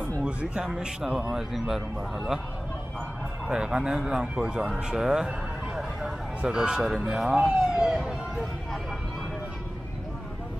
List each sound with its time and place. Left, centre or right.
0.2 s a sound: centre
0.7 s speech: centre
3.4 s speech: centre